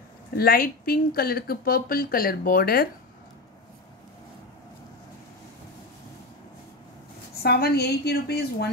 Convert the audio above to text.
Light pink கலருக்கு purple colour border. 780 rupees.